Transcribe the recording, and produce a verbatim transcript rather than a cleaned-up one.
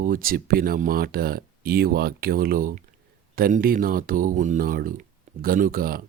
చెప్పిన మాట ఈ వాక్యంలో, తండ్రి నాతో ఉన్నాడు గనుక.